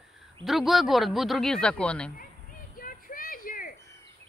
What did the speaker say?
Другой город, будут другие законы.